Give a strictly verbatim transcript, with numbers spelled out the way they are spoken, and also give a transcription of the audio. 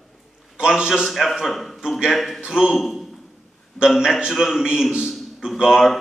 Conscious effort to get through the natural means to God.